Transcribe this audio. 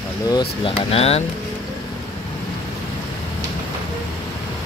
Lalu sebelah kanan.